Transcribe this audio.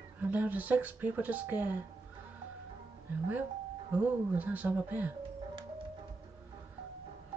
I'm down to 6 people to scare. There we go. Ooh, that's some up here.